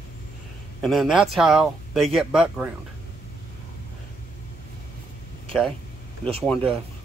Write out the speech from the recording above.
And then that's how they get butt ground. Okay, I just wanted to